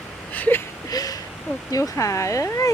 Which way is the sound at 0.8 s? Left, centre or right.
Left.